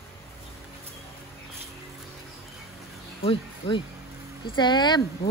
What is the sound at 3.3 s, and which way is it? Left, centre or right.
Speech, centre.